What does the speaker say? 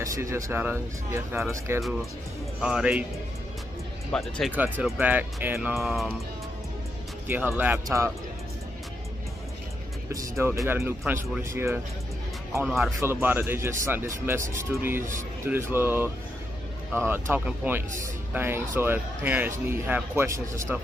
She just got a schedule. They about to take her to the back and get her laptop, which is dope. They got a new principal this year. I don't know how to feel about it. They just sent this message through this little talking points thing. So if parents have questions and stuff.